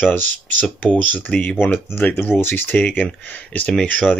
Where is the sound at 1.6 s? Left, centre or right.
Left.